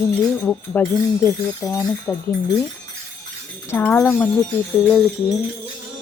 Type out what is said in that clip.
భజన చేసే టయానికి తగ్గింది. చాలామందికి పిల్లలకి.